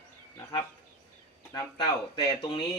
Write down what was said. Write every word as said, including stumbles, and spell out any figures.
นะครับ น้ำเต้าแต่ตรงนี้